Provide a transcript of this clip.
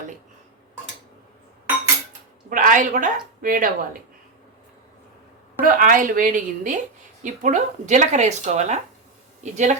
ఇప్పుడు ఆయిల్ కూడా వేడవ్వాలి. ఇప్పుడు ఆయిల్ వేడిగింది. ఇప్పుడు జీలకర్ర వేసుకోవాలా. ఈ జీలకర్ర.